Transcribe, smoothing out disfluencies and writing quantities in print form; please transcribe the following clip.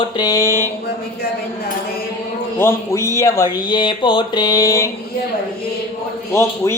போற்றி. ஓம் உய்ய வழியே போற்றி. ஓம்.